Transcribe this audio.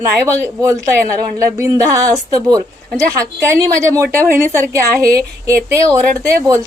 नाही बोलता येणार. म्हटलं बिनधास्त बोल, म्हणजे हक्कानी माझ्या मोठ्या बहिणीसारखी आहे, येते, ओरडते, बोलते.